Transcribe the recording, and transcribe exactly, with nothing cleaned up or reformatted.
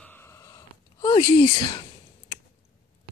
Oh, jeez.